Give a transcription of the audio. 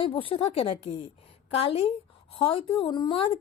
বসে থাকে নাকি? কালী, হয়তো উন্মাদ।